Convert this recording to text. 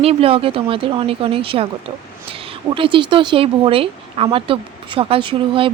Mini ব্লগে তোমাদের অনেক অনেক স্বাগত। উঠেছিস তো সেই ভোরে, আমার তো সকাল শুরু হয়।